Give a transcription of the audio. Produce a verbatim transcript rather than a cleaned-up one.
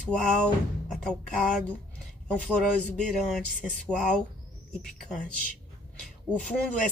Sensual, atalcado, é um floral exuberante, sensual e picante. O fundo é